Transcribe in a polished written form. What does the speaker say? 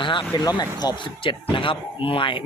ฮะเป็นล้อแม็กขอบ 17 นะครับใหม่